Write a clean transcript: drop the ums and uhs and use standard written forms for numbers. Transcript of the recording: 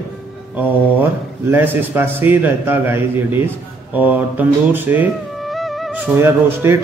और less spicy रहता guys ये डिश। और तंदूर से सोया रोस्टेड।